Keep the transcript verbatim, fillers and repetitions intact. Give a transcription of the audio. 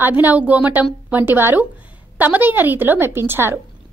అభినవ్ గోమఠం వంటి వారు తమదైన రీతిలో మెప్పించారు.